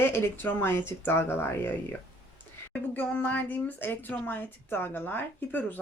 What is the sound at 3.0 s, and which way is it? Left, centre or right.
A woman's voice, left.